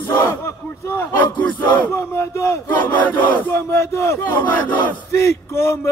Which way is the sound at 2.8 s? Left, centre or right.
Left.